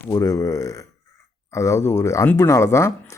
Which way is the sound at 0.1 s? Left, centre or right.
Left.